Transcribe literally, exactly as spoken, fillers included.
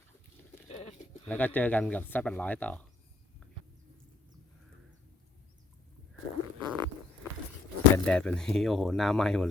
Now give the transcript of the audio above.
แล้วก็เจอกันกับ แซด แปดร้อยต่อ แดดแดดแบบนี้ โอ้โห หน้าไหม้หมด